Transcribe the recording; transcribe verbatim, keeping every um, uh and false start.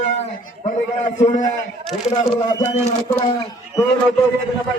पलीकडे सोन्या, इकडं राजाने माकडा. कोण होतो एक नंबर?